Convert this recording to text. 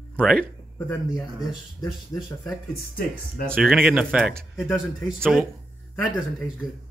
Right? But then this effect. It sticks. That's So you're going to get an effect. It doesn't taste good. That doesn't taste good.